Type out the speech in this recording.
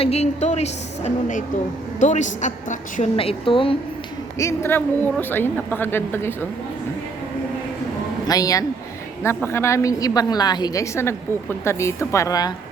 Naging tourist, ano na ito, tourist attraction na itong Intramuros. Ayan, napakaganda guys, oh. Ayan, napakaraming ibang lahi guys na nagpupunta dito para